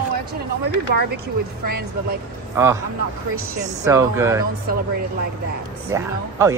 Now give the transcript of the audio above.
Actually, no. Maybe barbecue with friends, but like, I'm not Christian, so good. I don't celebrate it like that. Yeah. You know? Oh yeah.